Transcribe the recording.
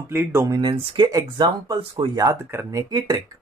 Complete dominance के examples को याद करने की ट्रिक।